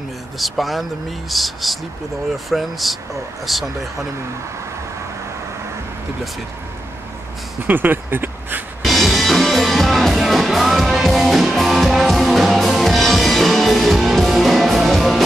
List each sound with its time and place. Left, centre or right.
0.4 s speech: centre
7.6 s speech: right
8.8 s music: centre